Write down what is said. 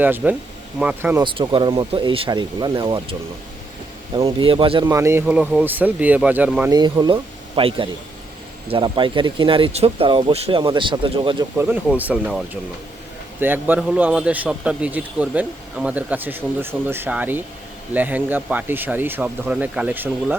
আসবেন মাথা নষ্ট করার মতো এই শাড়িগুলো নেওয়ার জন্য। এবং বিয়ে বাজার মানেই হলো হোলসেল, বিয়ে বাজার মানেই হলো পাইকারি। যারা পাইকারি কেনার ইচ্ছুক তারা অবশ্যই আমাদের সাথে যোগাযোগ করবেন হোলসেল নেওয়ার জন্য। তো একবার হলো আমাদের শপটা ভিজিট করবেন। আমাদের কাছে সুন্দর সুন্দর শাড়ি, লেহেঙ্গা, পাটি শাড়ি, সব ধরনের কালেকশনগুলো।